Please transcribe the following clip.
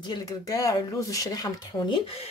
ديال الكركاع واللوز والشريحه مطحونين.